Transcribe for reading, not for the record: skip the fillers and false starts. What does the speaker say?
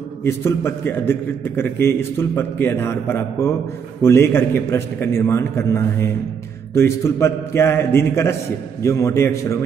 स्थूल पद के अधिकृत करके स्थूल पद के आधार पर आपको को लेकर के प्रश्न का निर्माण करना है। तो स्थूल पद क्या है? दिनकरस्य, जो मोटे अक्षरों में।